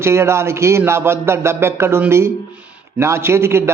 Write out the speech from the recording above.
చేయడానికి నా వద్ద డబ్బెక్కడుంది? నా చేతికి.